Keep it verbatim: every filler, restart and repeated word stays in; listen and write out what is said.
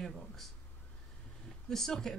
Gearbox. The socket.